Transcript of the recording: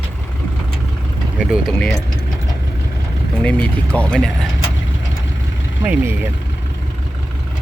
เดี๋ยวดูตรงนี้ ตรงนี้มีที่เกาะไหมเนี่ย ไม่มีครับ